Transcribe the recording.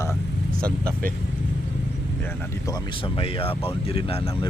Santa Fe. Ayan, nandito kami sa may boundary na ng